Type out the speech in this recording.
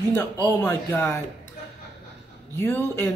You know, oh my God. You and